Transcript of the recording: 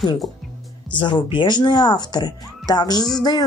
Книгу. Зарубежные авторы также создают.